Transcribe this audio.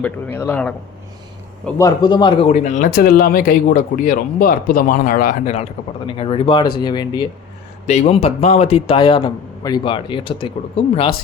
போயிட்டு வருவீங்க. இதெல்லாம் நடக்கும். ரொம்ப அற்புதமாக இருக்கக்கூடிய, நினைச்சது எல்லாமே கைகூடக்கூடிய ரொம்ப அற்புதமான நாளாக இந்த நாள் இருக்கப்படுது. நீங்கள் வழிபாடு செய்ய வேண்டிய தெய்வம் பத்மாவதி தாயார் வழிபாடு ஏற்றத்தை கொடுக்கும். ராசி.